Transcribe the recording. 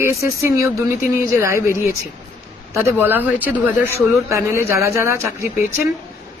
SSC নিয়োগ দুর্নীতি নিয়ে যে রায় বেরিয়েছে তাতে বলা হয়েছে 2016-র প্যানেলে যারা যারা চাকরি পেয়েছেন।